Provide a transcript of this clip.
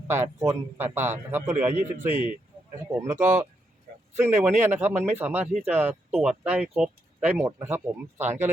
8 คน 8 ปากนะครับก็เหลือ 24 นะครับผมแล้วก็ ซึ่งในวันนี้นะครับมันไม่สามารถที่จะตรวจได้ครบได้หมดนะครับผมศาลก็เลย